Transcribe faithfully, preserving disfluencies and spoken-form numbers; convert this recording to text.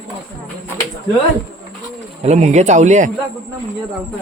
ह्याला मुंग्या चावली आहे.